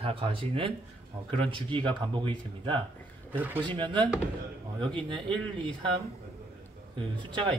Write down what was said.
다 가시는 그런 주기가 반복이 됩니다. 그래서 보시면은 여기 있는 1, 2, 3 그 숫자가.